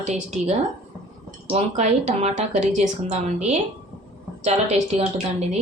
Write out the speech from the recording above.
టేస్టీగా వంకాయ టమాటా కర్రీ చేసుకుందామండి. చాలా టేస్టీగా ఉంటుందండి ఇది.